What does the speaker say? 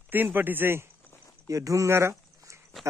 तिनपट्टि चाहिँ यो ढुङ्गा र।